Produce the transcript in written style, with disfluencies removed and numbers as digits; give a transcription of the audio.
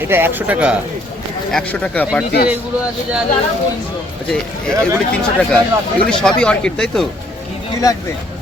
এটা 100 টাকা, 100 টাকা পার পিস। আচ্ছা, এগুলি 300 টাকা। এগুলি সবই অর্কিড, তাই তো? কি লাগবে?